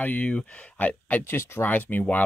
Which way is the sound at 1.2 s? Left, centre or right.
Left.